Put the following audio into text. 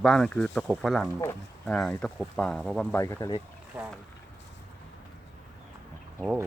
บ้านมันคือตะขบฝรั่ง นี่ตะขบป่าเพราะว่าใบเขาจะเล็ก ใช่ โอ้